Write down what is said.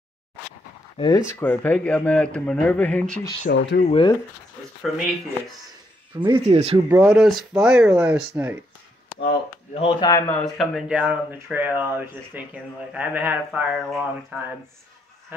Hey, it's Square Peg. I'm at the Minerva Hinchey shelter with... It's Prometheus. Prometheus, who brought us fire last night. Well, the whole time I was coming down on the trail, I was just thinking, like, I haven't had a fire in a long time.